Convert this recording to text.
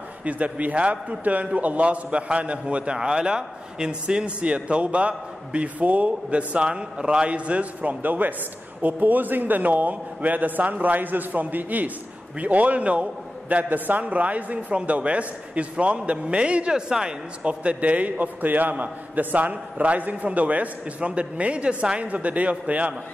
Is that we have to turn to Allah subhanahu wa ta'ala in sincere tawbah before the sun rises from the west, opposing the norm where the sun rises from the east. We all know that the sun rising from the west is from the major signs of the day of Qiyamah. The sun rising from the west is from the major signs of the day of Qiyamah.